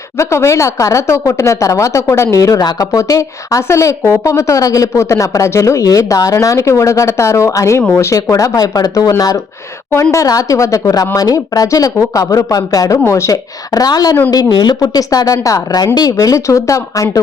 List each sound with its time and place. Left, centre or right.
0.2 s speech: left
2.6 s speech: left
8.5 s speech: left
9.9 s speech: left
11.2 s speech: left
13.1 s speech: left
13.3 s speech: left
16.1 s speech: left